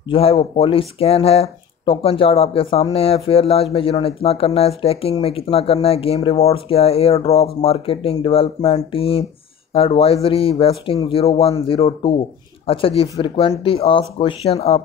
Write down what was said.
जो है वो पॉलीस्कैन है। टोकन चार्ट आपके सामने है। फेयर लॉन्च में जिन्होंने इतना करना है, स्टैकिंग में कितना करना है, गेम रिवॉर्ड्स क्या है, air drops, marketing, development team, advisory, vesting 0102। अच्छा जी, frequently ask question आप।